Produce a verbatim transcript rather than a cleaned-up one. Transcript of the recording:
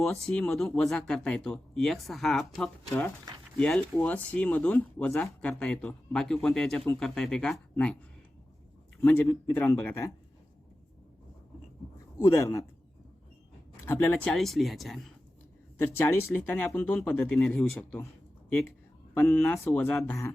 ओ सीमधून वजा करता येतो. यक्स हा फक्त एल ओ सीमधून वजा करता येतो, बाकी कोणत्या याच्यातून करता येते का? नाही. म्हणजे मित्रांनो, बघा आता, उदाहरणार्थ आपल्याला चाळीस लिहायचे आहे, तर चाळीस लिहिताना आपण दोन पद्धतीने लिहू शकतो. एक, पन्नास वजा दहा.